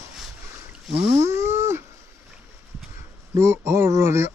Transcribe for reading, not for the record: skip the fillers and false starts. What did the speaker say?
Ah. Nu holder du dig der.